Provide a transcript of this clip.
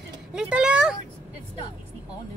¿Listo, Leo?